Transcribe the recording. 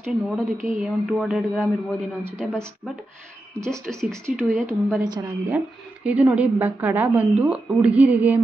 ನೋಡೋದಕ್ಕೆ ಒಂದು 200 ಗ್ರಾಮ್ ಇರ್ಬೋದೇನೋ ಅನಿಸುತ್ತೆ, ಬಟ್ ಜಸ್ಟ್ 62 ಇದೆ. ತುಂಬಾ ಚೆನ್ನಾಗಿದೆ. ಇದು ನೋಡಿ, ಕಡ ಬಂದು ಹುಡುಗಿರಿಗೆ.